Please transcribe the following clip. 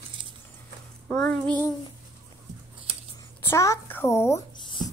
Ruby, charcoal.